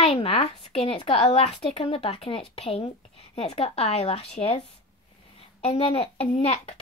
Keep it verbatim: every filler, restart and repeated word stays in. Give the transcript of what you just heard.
Eye mask, and it's got elastic on the back and it's pink and it's got eyelashes, and then a, a neck.